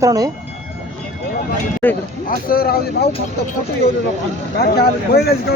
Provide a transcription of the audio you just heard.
मित्रांनो हे. असं राहू दे भाऊ, फक्त फोटो येऊ दे लोकांना. बाकी आले.